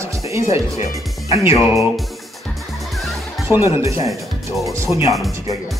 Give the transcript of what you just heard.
인사해주세요. 안녕. 손을 흔드셔야죠. 저 손이 안 움직여요.